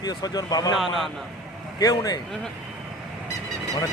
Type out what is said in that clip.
আত্মীয় স্বজন, বাবা মা? না না না, কেউ নেই? মানে।